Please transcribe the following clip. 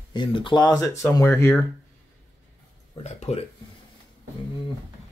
In the closet somewhere here. Where'd I put it?